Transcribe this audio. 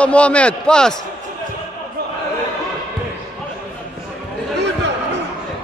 Muhamet, pas.